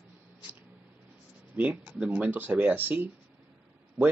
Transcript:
Bien, de momento se ve así.